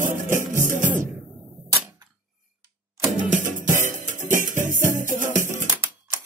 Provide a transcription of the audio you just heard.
In the stone. Deep inside your heart.